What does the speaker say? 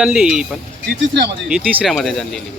आणली ही पण? ही तिसऱ्यामध्ये. ही तिसऱ्यामध्ये जाणलेली.